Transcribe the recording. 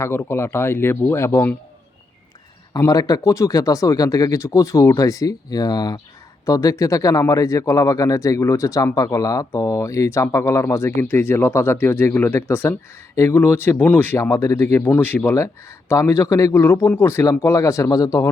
সাগর কলাটা, এই লেবু এবং আমার একটা কচু ক্ষেত আছে, ওইখান থেকে কিছু কচু উঠাইছি। তো দেখতে থাকেন আমার এই যে কলা বাগানের যেগুলো হচ্ছে চাম্পা কলা। তো এই চাম্পা কলার মাঝে কিন্তু এই যে লতা জাতীয় যেগুলো দেখতেছেন এগুলো হচ্ছে বনসি, আমাদের এদিকে বনসি বলে। তো আমি যখন এগুলো রোপণ করছিলাম কলা গাছের মাঝে তখন।